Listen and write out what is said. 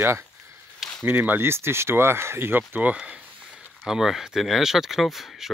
Ja, minimalistisch da. Ich habe da einmal den Einschaltknopf.